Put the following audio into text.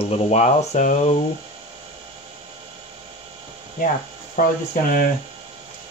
A little while, so yeah, probably just gonna.